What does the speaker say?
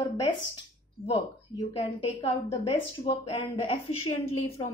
Best work. You can take out the best work and efficiently from.